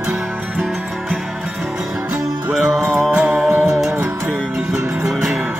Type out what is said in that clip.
We're all kings and queens.